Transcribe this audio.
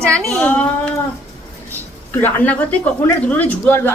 জানি। রান্নাঘর থেকে কখন আর দুটো ঝুড়ো।